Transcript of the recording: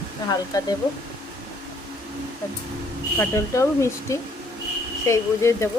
হালকা দেব। কাঁঠালটাও মিষ্টি, সেই বুঝে দেবো।